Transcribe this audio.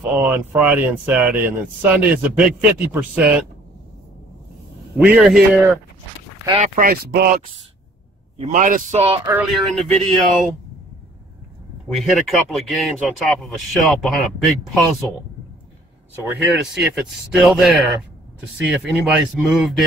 On Friday and Saturday, and then Sunday is a big 50%. We are here, Half Price Books. You might have saw earlier in the video, we hit a couple of games on top of a shelf behind a big puzzle. So we're here to see if it's still there, to see if anybody's moved it.